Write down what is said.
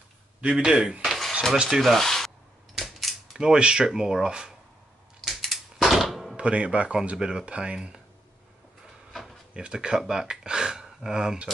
Doobie-doo. So let's do that. You can always strip more off. Putting it back on's a bit of a pain. You have to cut back. So.